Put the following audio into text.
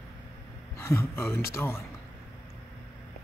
of installing.